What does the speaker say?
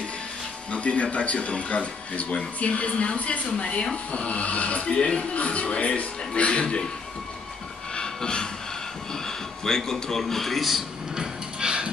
No tiene ataxia troncal, es bueno. ¿Sientes náuseas o mareo? Bien, eso es. Muy bien, Jake. Buen control motriz.